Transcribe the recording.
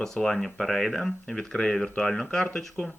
Посилання перейде, відкриє віртуальну карточку.